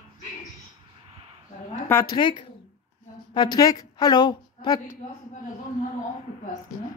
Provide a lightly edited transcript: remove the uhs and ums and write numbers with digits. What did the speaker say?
Links. Patrick? Patrick, hallo? Patrick, du hast bei der Sonnenhallo aufgepasst, ne?